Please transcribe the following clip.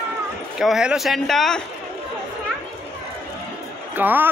क्या hello Santa, कहाँ?